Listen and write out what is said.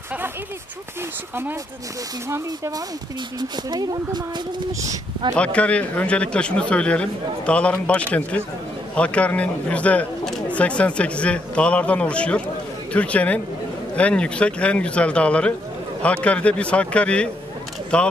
Ya evet, çok değişik Ama bir kadındı. İlhan Bey devam etti bildiğim kadarıyla. Hayır, ondan ayrılmış. Hakkari, öncelikle şunu söyleyelim. Dağların başkenti. Hakkari'nin %88'i dağlardan oluşuyor. Türkiye'nin en yüksek, en güzel dağları Hakkari'de. Biz Hakkari'yi dağ